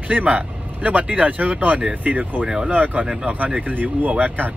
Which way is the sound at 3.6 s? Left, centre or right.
Right.